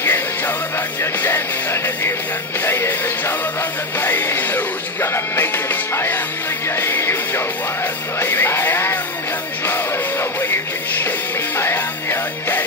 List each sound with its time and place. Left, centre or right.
0.0 s music: left